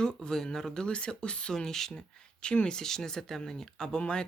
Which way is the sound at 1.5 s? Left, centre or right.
Centre.